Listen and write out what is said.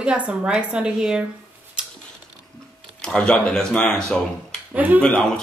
We got some rice under here. I dropped that. That's mine. So I want